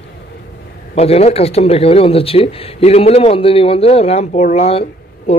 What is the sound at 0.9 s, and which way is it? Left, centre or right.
Speech, left.